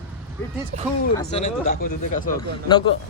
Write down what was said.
It is cool. असं नाही, तू दाखवत होते कसं होतं. नको.